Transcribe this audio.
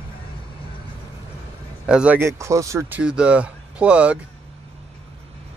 As I get closer to the plug,